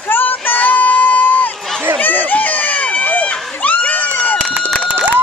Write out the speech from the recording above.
Get him! Get him!